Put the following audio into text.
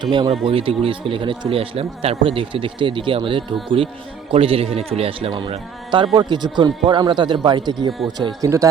প্রথমে আমরা বৈরাতিগুড়ি স্কুল এখানে চলে আসলাম। তারপরে দেখতে দেখতে এদিকে আমাদের ধূপগুড়ি কলেজের এখানে চলে আসলাম আমরা। তারপর কিছুক্ষণ পর আমরা তাদের বাড়িতে গিয়ে পৌঁছাই, কিন্তু তার